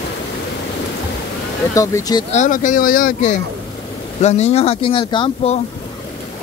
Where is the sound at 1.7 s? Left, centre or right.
Centre.